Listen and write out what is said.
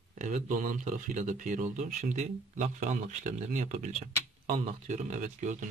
Evet, donanım tarafıyla da pair oldu. Şimdi lock ve unlock işlemlerini yapabileceğim. Unlock diyorum. Evet, gördüğünüz.